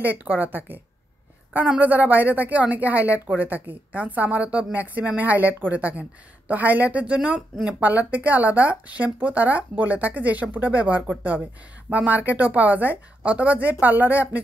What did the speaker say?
Highlight করা থাকে, কারণ আমরা যারা বাইরে থাকি অনেকে হাইলাইট করে থাকি, কারণ সামারে তো ম্যাক্সিমামে হাইলাইট করে থাকেন। তো হাইলাইটের জন্য পার্লার থেকে আলাদা শ্যাম্পু তারা বলে থাকে যে শ্যাম্পুটা ব্যবহার করতে হবে, বা মার্কেটেও পাওয়া যায়, অথবা যে পার্লারে আপনি।